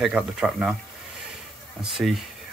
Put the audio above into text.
Take out the trap now and see.